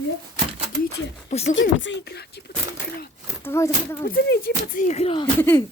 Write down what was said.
Діти, Послухай. Типа це игра, типа це игра. Давай, давай, давай. Пацани, типа це игра.